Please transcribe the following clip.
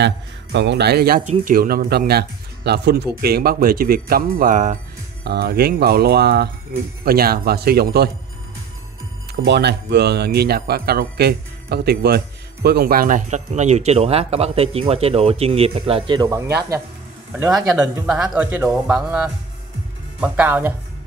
Còn con đẩy là giá 9.500.000 là full phụ kiện, bác về chỉ việc cắm và gắn vào loa ở nhà và sử dụng thôi. Combo này vừa nghe nhạc và karaoke rất tuyệt vời. Với con vang này rất nó nhiều chế độ hát, các bác có thể chuyển qua chế độ chuyên nghiệp hoặc là chế độ bản nháp nha. Và nếu hát gia đình chúng ta hát ở chế độ bản cao nha.